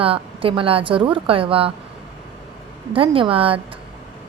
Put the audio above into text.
ते मला जरूर कळवा. धन्यवाद.